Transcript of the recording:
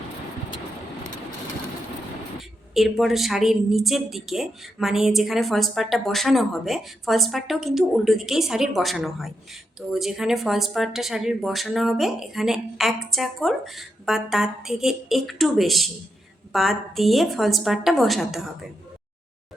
এরপর শাড়ির নিচের দিকে, মানে যেখানে ফলস পাড়টা বসানো হবে, ফলস পাড়টাও কিন্তু উল্টো দিকেই শাড়ির বসানো হয়। তো যেখানে ফলস পাড়টা শাড়ির বসানো হবে এখানে এক চাকর বা তার থেকে একটু বেশি বাদ দিয়ে ফলস পাড়টা বসাতে হবে।